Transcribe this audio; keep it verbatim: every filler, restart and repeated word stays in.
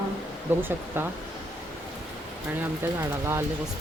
बघू शकता. आणि आमच्या झाडाला आले मस्त.